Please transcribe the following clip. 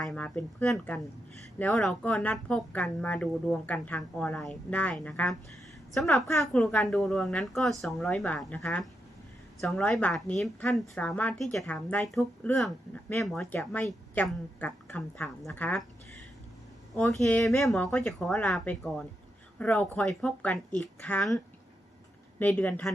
น์มาเป็นเพื่อนกัน แล้วเราก็นัดพบกันมาดูดวงกันทางออนไลน์ได้นะคะ สำหรับค่าครูการดูดวงนั้นก็ 200 บาทนะคะ 200 บาทนี้ท่านสามารถที่จะถามได้ทุกเรื่องแม่หมอจะไม่จำกัดคำถามนะคะ โอเค แม่หมอก็จะขอลาไปก่อน เราคอยพบกันอีกครั้ง ในเดือนธัน